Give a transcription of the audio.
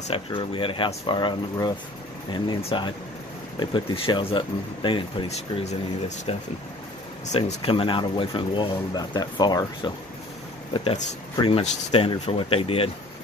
After we had a house fire on the roof and the inside, they put these shells up, and they didn't put any screws in any of this stuff, and this thing was coming out away from the wall about that far. So, but that's pretty much standard for what they did.